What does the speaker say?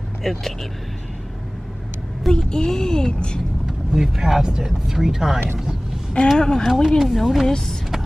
Okay. Really it. We've passed it 3 times. And I don't know how we didn't notice.